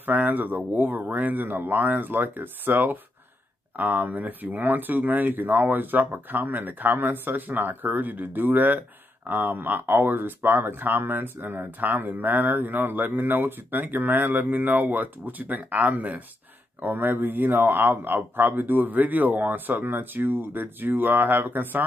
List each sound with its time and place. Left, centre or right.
0.0 s speech: right